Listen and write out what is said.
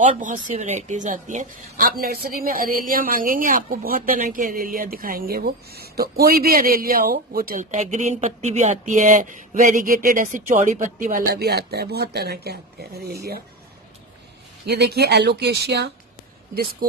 और बहुत सी वैरायटीज आती हैं। आप नर्सरी में अरेलिया मांगेंगे, आपको बहुत तरह के अरेलिया दिखाएंगे वो। तो कोई भी अरेलिया हो वो चलता है। ग्रीन पत्ती भी आती है, वेरीगेटेड ऐसी चौड़ी पत्ती वाला भी आता है, बहुत तरह के आते हैं अरेलिया। ये देखिए एलोकेशिया, जिसको